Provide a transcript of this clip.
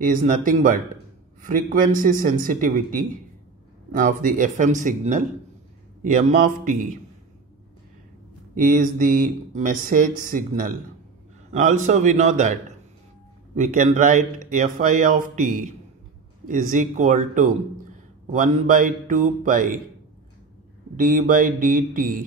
is nothing but frequency sensitivity of the FM signal. M of t is the message signal. Also we know that we can write Fi of t is equal to 1 by 2 pi d by dt.